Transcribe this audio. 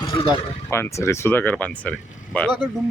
Sudhakar Pansare, Sudhakar Pansare. बर.